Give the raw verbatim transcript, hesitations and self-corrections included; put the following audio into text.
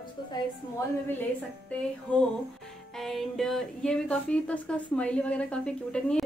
उसको size small में भी ले सकते हो। एंड ये भी काफ़ी, तो इसका स्माइली वगैरह काफ़ी क्यूट है। नहीं।